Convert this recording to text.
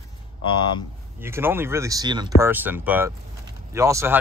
You can only really see it in person, but you also have